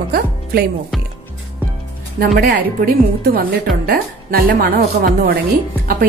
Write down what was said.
നമുക്ക് flame off ചെയ്യാം. നമ്മുടെ അരിപ്പൊടി മൂത്ത് വന്നിട്ടുണ്ട്, നല്ല മണമൊക്കെ വന്നു തുടങ്ങി. അപ്പൊ